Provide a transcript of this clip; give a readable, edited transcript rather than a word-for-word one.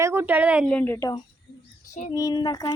കുട്ടികൾ വരലുണ്ട് കേട്ടോ മീൻ ഉണ്ടാക്കാൻ.